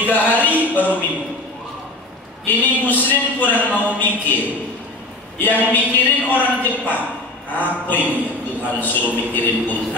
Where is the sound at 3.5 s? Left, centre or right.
Right.